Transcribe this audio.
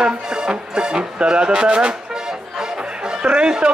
Trento.